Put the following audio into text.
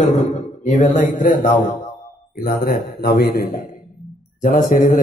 ನೀವೆಲ್ಲ ಇದ್ರೆ ನಾವು, ಇಲ್ಲಾಂದ್ರೆ ನಾವೇನು ಇಲ್ಲ. ಜನ ಸೇರಿದ್ರೆ.